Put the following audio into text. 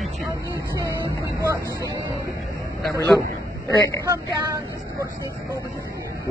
On YouTube, we watch you. And we love you. Come down just to watch this all because of you.